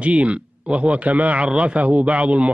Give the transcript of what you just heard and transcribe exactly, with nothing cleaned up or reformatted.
جيم وهو كما عرفه بعض.